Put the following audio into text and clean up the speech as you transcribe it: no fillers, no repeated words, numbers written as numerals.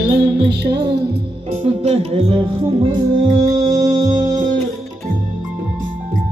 नशा पहला खुमार।